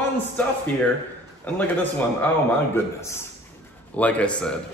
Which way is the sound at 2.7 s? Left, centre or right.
Centre.